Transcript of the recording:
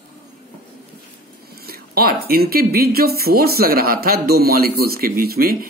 और इनके बीच जो फोर्स लग रहा था दो मॉलिक्यूल्स के बीच में,